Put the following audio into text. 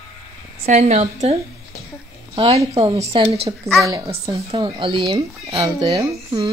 Sen ne yaptın? Harika olmuş. Sen de çok güzel yapmışsın. Tamam, alayım. Aldım.